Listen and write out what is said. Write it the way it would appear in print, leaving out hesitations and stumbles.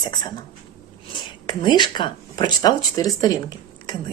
Оксана. Книжка, прочитала 4 сторінки.